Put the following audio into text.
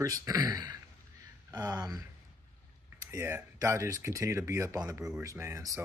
Yeah, Dodgers continue to beat up on the Brewers, man. So.